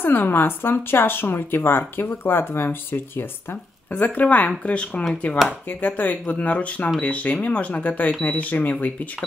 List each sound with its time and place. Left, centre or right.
0.0 s speech: left
3.9 s speech: left